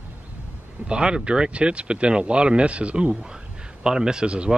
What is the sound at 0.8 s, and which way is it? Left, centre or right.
Speech, right.